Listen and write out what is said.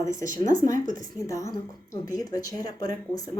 Що в нас має бути сніданок, обід, вечеря, перекуси.